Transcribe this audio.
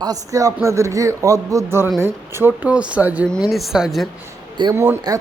আজকে আপনাদেরকে অদ্ভুত ধরনের ছোট সাইজের মিনি সাইজের এমন।